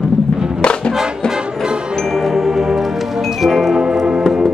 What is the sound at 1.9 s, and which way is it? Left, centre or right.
Music, centre.